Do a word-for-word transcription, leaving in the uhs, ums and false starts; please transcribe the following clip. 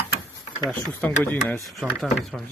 Teraz szóstą godzinę sprzątam, więc mam.